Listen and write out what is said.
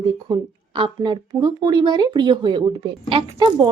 দেখুন, আপনার পুরো পরিবারের প্রিয় হয়ে উঠবে। একটা।